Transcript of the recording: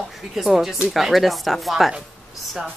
Well, we got rid of stuff, but.